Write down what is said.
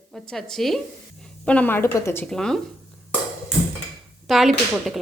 வச்சாச்சு. இப்போ நம்ம அடுப்பை வச்சுக்கலாம். தாளிப்பு போட்டுக்கலாம்.